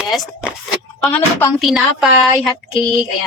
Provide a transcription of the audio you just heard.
Pang ano to, pang tinapay, hot cake. Ayan.